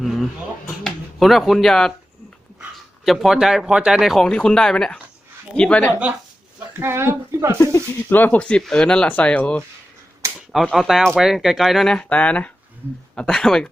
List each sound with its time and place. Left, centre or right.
0.0 s a sound: centre
0.9 s a man's voice: centre
4.2 s speech: centre
6.0 s speech: centre
6.7 s a woman's voice: right
7.9 s speech: left
8.4 s speech: centre
10.3 s speech: centre
11.9 s speech: centre